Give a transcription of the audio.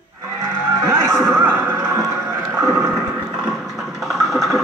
Nice throw.